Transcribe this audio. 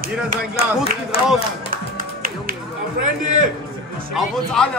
Jeder sein Glas. Kuss geht raus. Auf Randy! Auf uns alle.